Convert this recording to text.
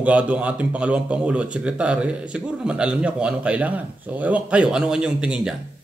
Abogado ang ating pangalawang pangulo at sekretary, siguro naman alam niya kung anong kailangan. So, ewan kayo, ano ang inyong tingin dyan?